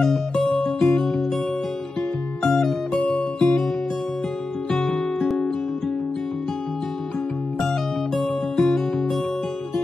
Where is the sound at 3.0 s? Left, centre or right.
Left.